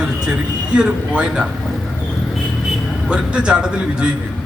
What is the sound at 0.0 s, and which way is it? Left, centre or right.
Speech, centre.